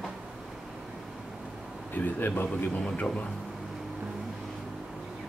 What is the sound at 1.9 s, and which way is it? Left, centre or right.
Speech, left.